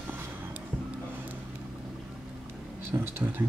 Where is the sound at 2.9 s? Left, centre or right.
Right.